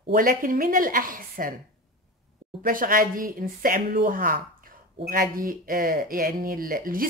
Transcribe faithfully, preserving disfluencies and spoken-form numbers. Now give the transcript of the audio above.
ولكن من الأحسن باش غادي نستعملوها وغادي آه يعني الجسم.